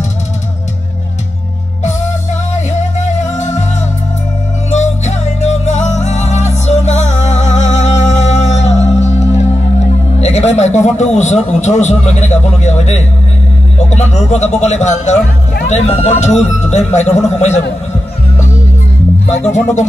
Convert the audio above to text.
একেবাৰে মাইক্ৰফোনটো ওচৰত, ওঠৰ ওচৰত লৈ কিনে গাবলগীয়া হয় দেই। অকণমান দূৰৰ পৰা গাব পালে ভাল, কাৰণ গোটেই মুখৰ থু গোটেই মাইক্ৰফোনত সোমাই যাব। মাইক্ৰফোনটো কম।